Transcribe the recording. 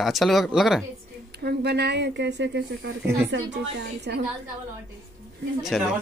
अच्छा लग रहा है। हम बनाए हैं कैसे कैसे करके सब्जी दाल चावल। दाल चावल और टेस्टी। चलिए।